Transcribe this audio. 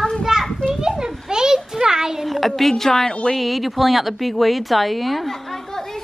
That thing is a big giant. A big giant weed. You're pulling out the big weeds, are you? I got this.